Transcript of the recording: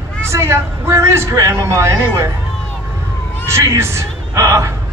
Say, where is Grandmama anyway? She's,